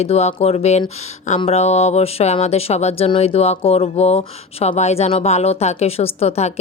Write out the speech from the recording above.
দোয়া করবেন। আমরাও অবশ্যই আমাদের সবার জন্যই দোয়া করব, সবাই যেন ভালো থাকে, সুস্থ থাকে।